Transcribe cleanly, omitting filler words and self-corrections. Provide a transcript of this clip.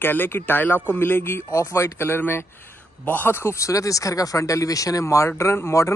कैले की टाइल आपको मिलेगी off white colour में। बहुत खूबसूरत इस घर का फ्रंट एलिवेशन है, मॉडर्न।